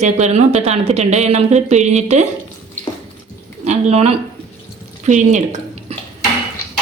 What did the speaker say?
ചേക്കുമായിരുന്നു. ഇപ്പോൾ തണുത്തിട്ടുണ്ട്. നമുക്കിത് പിഴിഞ്ഞിട്ട് നല്ലോണം പിഴിഞ്ഞെടുക്കാം.